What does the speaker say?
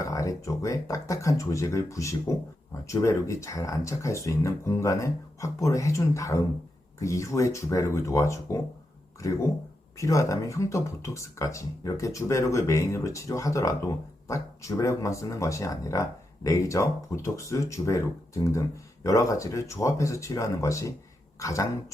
아래쪽에 딱딱한 조직을 부시고 쥬베룩이 잘 안착할 수 있는 공간을 확보를 해준 다음 그 이후에 쥬베룩을 놓아주고, 그리고 필요하다면 흉터 보톡스까지, 이렇게 쥬베룩을 메인으로 치료하더라도 딱 쥬베룩만 쓰는 것이 아니라 레이저, 보톡스, 쥬베룩 등등 여러 가지를 조합해서 치료하는 것이 가장